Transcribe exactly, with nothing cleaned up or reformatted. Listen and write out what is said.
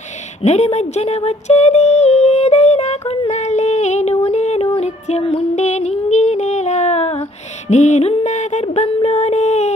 నడి మధ్యన వచ్చేది ఏదైనా కొన్నాళ్ళే, నువ్వు నేను నిత్యం ఉండే నింగి నేల. నేనున్న గర్భంలోనే.